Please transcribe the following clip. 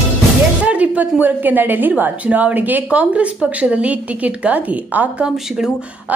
2023ಕ್ಕೆ ನಡೆಯಲಿರುವ ಚುನಾವಣೆಗೆ ಕಾಂಗ್ರೆಸ್ ಪಕ್ಷದಲ್ಲಿ ಟಿಕೆಟ್ಗಾಗಿ ಆಕಾಂಕ್ಷಿಗಳು.